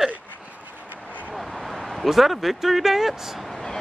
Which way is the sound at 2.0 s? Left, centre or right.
Centre.